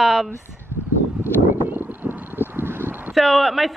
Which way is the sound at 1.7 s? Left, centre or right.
Right.